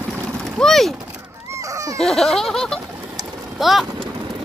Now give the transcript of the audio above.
Uy! To.